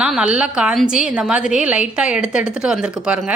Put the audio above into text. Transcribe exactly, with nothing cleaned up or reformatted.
நல்லா காஞ்சி இந்த மாதிரி லைட்டாக எடுத்து எடுத்துகிட்டு வந்திருக்கு பாருங்கள்.